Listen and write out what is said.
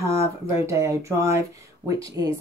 Have Rodeo Drive, which is